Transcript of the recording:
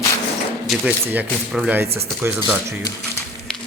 Дивитися, як він справляється з такою задачею.